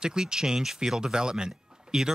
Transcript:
Change fetal development, either.